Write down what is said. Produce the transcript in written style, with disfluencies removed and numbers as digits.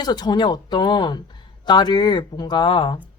그래서 전혀 어떤 나를 뭔가